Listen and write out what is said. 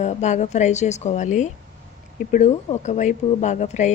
బాగా ఫ్రై చేసుకోవాలి. ఇప్పుడు ఒకవైపు బాగా ఫ్రై.